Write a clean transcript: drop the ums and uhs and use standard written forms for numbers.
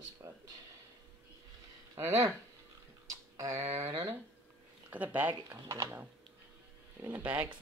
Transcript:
But I don't know. I don't know. Look at the bag it comes in, though. Even the bag's